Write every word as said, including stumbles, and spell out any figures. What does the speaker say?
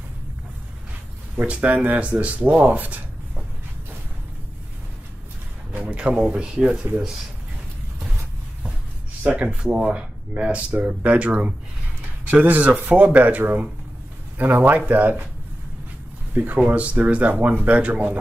Which then there's this loft. When we come over here to this second floor master bedroom. So this is a four bedroom, and I like that because there is that one bedroom on the